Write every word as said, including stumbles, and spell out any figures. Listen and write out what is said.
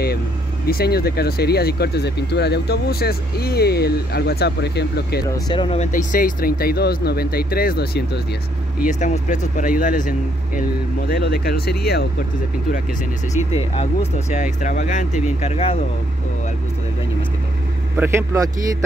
Diseños de carrocerías y cortes de pintura de autobuses, y el, al WhatsApp, por ejemplo, que es cero noventa y seis, treinta y dos, noventa y tres, doscientos diez. Y estamos prestos para ayudarles en el modelo de carrocería o cortes de pintura que se necesite a gusto, sea extravagante, bien cargado o, o al gusto del dueño más que todo. Por ejemplo, aquí.